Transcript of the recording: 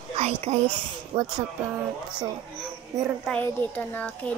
Hi guys, what's up? So, meron tayo dito na.